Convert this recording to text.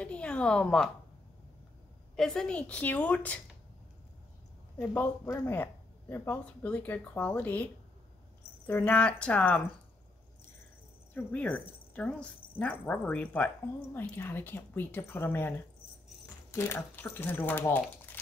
At him. Isn't he cute? They're both, where am I at? They're both really good quality. They're not, they're weird. They're almost not rubbery, but oh my God, I can't wait to put them in. They are freaking adorable.